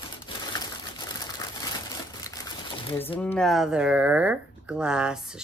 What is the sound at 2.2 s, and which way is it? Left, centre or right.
Crumpling, centre.